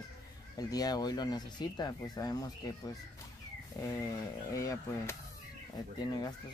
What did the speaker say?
El día de hoy lo necesita, pues sabemos que pues ella pues tiene gastos.